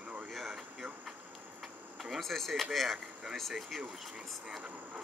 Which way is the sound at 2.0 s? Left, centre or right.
Centre.